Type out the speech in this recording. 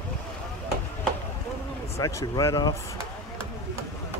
It's actually right off.